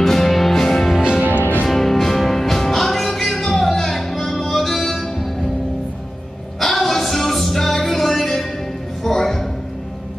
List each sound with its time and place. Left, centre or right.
0.0 s music: centre
0.9 s music: centre
1.7 s music: centre
6.6 s music: centre